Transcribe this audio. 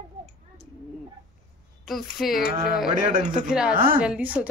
तो फिर हाँ, बढ़िया ढंग से तुम, आज जल्दी सो।